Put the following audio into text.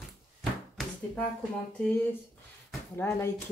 N'hésitez pas à commenter, voilà, liker.